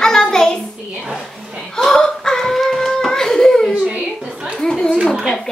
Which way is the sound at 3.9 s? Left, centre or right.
Centre.